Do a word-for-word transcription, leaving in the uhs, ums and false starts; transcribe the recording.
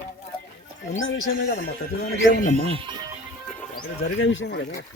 ఉన్న విషయమే కదమ్మా, ప్రతిదానికి ఏముందమ్మా, అక్కడ జరిగే విషయమే కదా.